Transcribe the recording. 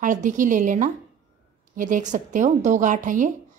हल्दी की ले लेना। ये देख सकते हो 2 गांठ हैं ये।